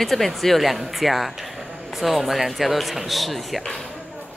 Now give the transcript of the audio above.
为这边只有两家，所以我们两家都尝试一下。